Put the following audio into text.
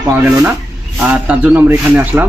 পাওয়া গেল না, আর তার জন্য আমরা এখানে আসলাম।